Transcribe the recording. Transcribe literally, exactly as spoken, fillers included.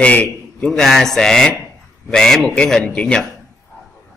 Thì chúng ta sẽ vẽ một cái hình chữ nhật.